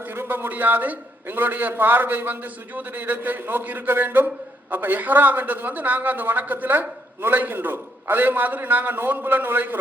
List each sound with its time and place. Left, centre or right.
0.1 s a man's voice: right